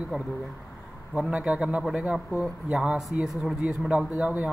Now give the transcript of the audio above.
कर दोगे, वरना क्या करना पड़ेगा आपको, यहाँ CSS और GS में डालते जाओगे, यहाँ।